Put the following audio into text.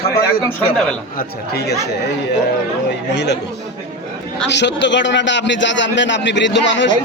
একদম সন্ধ্যাবেলা। আচ্ছা ঠিক আছে। এই ওই মহিলা কই? সত্য ঘটনাটা আপনি যা জানবেন, আপনি বৃদ্ধ মানুষ।